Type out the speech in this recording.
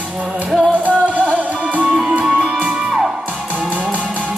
걸어가는.